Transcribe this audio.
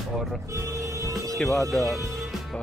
और उसके बाद।